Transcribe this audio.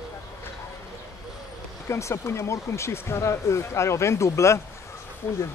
Încercăm să punem oricum și scara, care o avem dublă. Unde?